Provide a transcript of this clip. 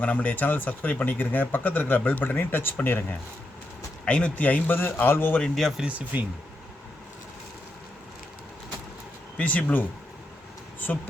நம்மளுடைய channel subscribe பண்ணிக்கிறங்க. பக்கத்தில் இருக்கிற பெல் பட்டனையும் டச் பண்ணிடுங்க. 550, all over India free shipping. PC blue super.